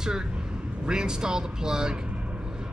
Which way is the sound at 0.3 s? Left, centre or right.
Right.